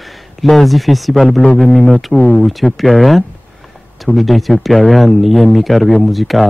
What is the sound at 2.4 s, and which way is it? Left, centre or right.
Speech, centre.